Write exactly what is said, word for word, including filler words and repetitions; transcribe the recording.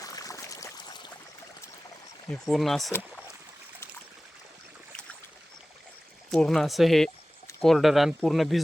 हे पूर्ण असं पूर्ण असं हे कोरडं रान पूर्ण भिज.